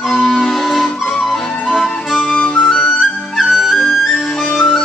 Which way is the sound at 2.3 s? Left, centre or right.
Left.